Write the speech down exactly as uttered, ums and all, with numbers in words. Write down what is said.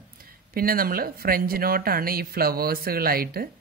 പിന്നെ നമ്മൾ ഫ്രഞ്ച് നോട്ടാണ് ഈ ഫ്ലവേഴ്സുകളായിട്ട്.